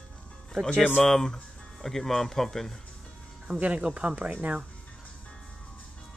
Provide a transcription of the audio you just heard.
But I'll get mom pumping. I'm gonna go pump right now.